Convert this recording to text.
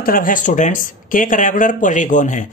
मतलब है स्टूडेंट्स कि एक रेगुलर पॉलीगॉन है।